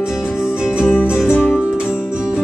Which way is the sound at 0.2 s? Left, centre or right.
Centre.